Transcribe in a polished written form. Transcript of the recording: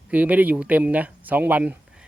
คือไม่ได้อยู่เต็มนะ2 วัน